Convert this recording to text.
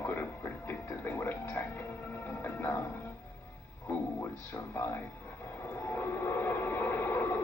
Could have predicted they would attack? And now, who would survive?